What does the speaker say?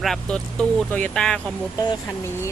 หรับรถตู้ Toyota Commuter คันนี้